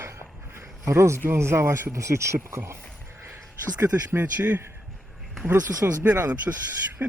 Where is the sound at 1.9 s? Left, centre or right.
Right.